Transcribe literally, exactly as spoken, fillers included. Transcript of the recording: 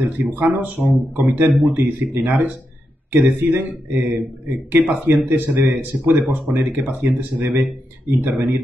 Del cirujano, son comités multidisciplinares que deciden eh, qué paciente se debe, se puede posponer y qué paciente se debe intervenir.